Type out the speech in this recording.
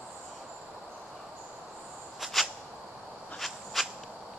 (no speech)